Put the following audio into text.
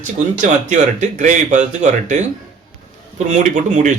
கொஞ்சம் வத்தி வரட்டு, கிரேவி பதத்துக்கு வரட்டு. அப்புறம் மூடி போட்டு மூடி.